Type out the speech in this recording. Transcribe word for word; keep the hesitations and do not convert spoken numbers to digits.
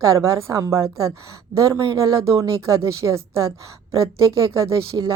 कारभार सांभाळतात. दर महिन्याला दोन एकादशी असतात. प्रत्येक एकादशीला.